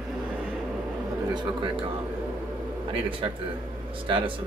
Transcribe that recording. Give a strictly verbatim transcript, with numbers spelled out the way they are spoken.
I'll do this real quick. Um, I need to check the status of